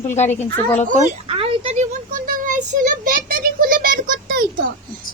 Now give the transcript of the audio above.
গাড়ি কিনছে বলো তো? আর এটা রিমোট কন্ট্রোল হয়েছিল, ব্যাটারি খুলে বের করতে হইতো।